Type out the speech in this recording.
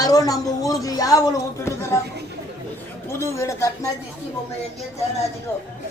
யாரோ நம்ம ஊருக்கு யாவல விட்டுட்டு இருக்கிறாங்க. புது வீடு கட்டினா திஷ்டி பொம்மை எங்கேயும் தேடாதீங்க.